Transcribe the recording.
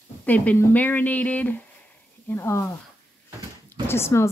They've been marinated and oh, it just smells